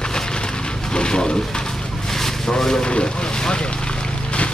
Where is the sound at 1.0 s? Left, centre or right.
Centre.